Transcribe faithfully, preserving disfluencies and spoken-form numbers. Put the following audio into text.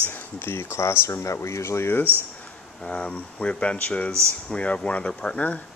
The classroom that we usually use. Um, we have benches, we have one other partner.